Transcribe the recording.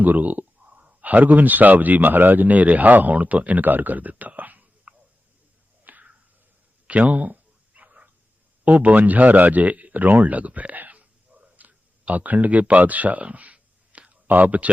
گرو ہرگوبند صاحب جی مہاراج نے رہیا ہون توں انکار کر دتا۔ کیوں؟ اوہ 52 راجے رون لگ پئے، آکھن لگے، پاتشاہ آپ۔